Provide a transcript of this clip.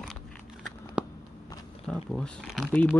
Tapos, yung cable.